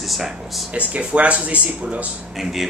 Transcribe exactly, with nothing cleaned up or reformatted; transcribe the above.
Disciples es que fue a sus discípulos and gave.